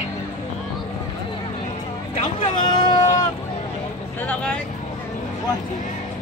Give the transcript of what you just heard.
咁噶嘛？睇頭佢。喂。